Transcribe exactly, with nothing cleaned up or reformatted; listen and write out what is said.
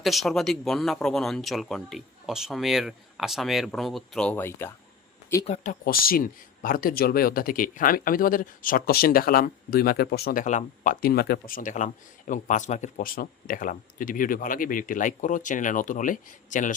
ভারতের সর্বাধিক বন্যাপ্রবণ অঞ্চল কোনটি? অসমের আসামের ব্রহ্মপুত্র অববাহিকা। এই কয়েকটা কোশ্চিন ভারতের জলবায়ু অধ্যায় থেকে এখানে আমি আমি তোমাদের শর্ট কোশ্চেন দেখালাম, দুই মার্কের প্রশ্ন দেখালাম, তিন মার্কের প্রশ্ন দেখালাম এবং পাঁচ মার্কের প্রশ্ন দেখালাম। যদি ভিডিওটি ভালো লাগে, ভিডিওটি লাইক করো, চ্যানেলে নতুন হলে চ্যানেলে।